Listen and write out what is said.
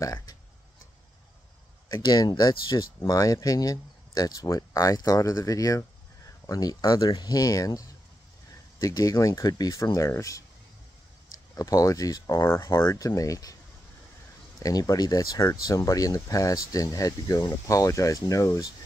Back. Again, that's just my opinion. That's what I thought of the video. On the other hand, the giggling could be from nerves. Apologies are hard to make. Anybody that's hurt somebody in the past and had to go and apologize knows.